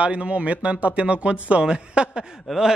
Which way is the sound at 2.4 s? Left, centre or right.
Centre.